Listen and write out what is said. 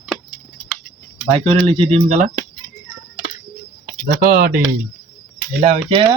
By করে লিছি ডিম গেলা। দেখো ডিম এলা হয়েছে।